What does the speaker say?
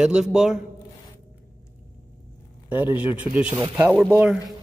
Deadlift bar. That is your traditional power bar.